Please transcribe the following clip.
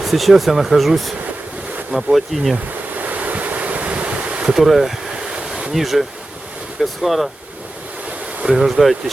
Сейчас я нахожусь на плотине, которая ниже Песхара, преграждает.